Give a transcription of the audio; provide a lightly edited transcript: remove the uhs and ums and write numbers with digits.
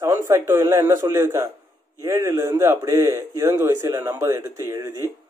7 ஃபேக்டோரியல்னா என்ன சொல்லியிருக்கேன்? 7லேருந்து அப்படியே இறங்கு வரிசையில் நம்பர் எடுத்து எழுதி.